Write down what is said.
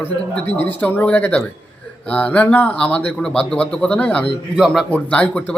সরস্বতী পুজোর দিন জিনিসটা অন্যরকম জায়গায় যাবে। না না, আমাদের কোনো বাধ্যবাধকতা নেই, আমি পুজো আমরা নাই করতে পারি।